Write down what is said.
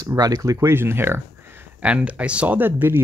Radical equation here. And I saw that video.